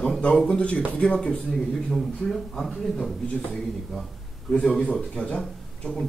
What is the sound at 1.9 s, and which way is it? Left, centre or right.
Speech, centre.